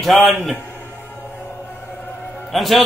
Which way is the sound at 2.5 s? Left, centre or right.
Centre.